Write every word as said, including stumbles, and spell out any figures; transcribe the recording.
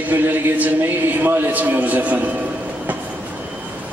Tekbirleri getirmeyi ihmal etmiyoruz efendim.